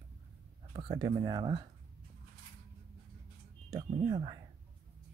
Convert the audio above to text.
Apakah dia menyala? Tidak menyala ya.